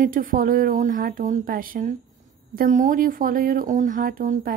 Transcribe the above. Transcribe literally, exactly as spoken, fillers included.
Need to follow your own heart, own passion. The more you follow your own heart, own passion.